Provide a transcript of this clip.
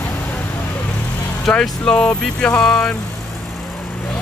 Drive slow, beep your horn.